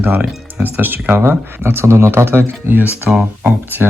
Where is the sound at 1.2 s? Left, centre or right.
Right.